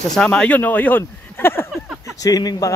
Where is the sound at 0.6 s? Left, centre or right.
Left.